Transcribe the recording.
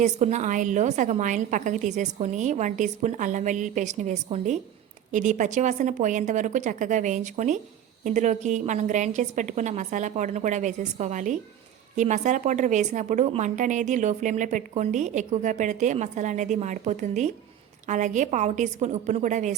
చేసుకున్న ఆయిల్లో సగం ఆయిల్ని పక్కకి తీసేసుకొని 1 టీ స్పూన్ అల్లం వెల్లుల్లి పేస్ట్ని వేసుకోండి. ఇది పచ్చివాసన పోయేంత వరకు చక్కగా వేయించుకొని ఇందులోకి మనం గ్రైండ్ చేసి పెట్టుకున్న మసాలా పౌడర్ను కూడా వేసేసుకోవాలి. ఈ మసాలా పౌడర్ వేసినప్పుడు మంట అనేది లో ఫ్లేమ్లో పెట్టుకోండి. ఎక్కువగా పెడితే మసాలా అనేది మాడిపోతుంది. అలాగే పావు టీ స్పూన్ ఉప్పును కూడా.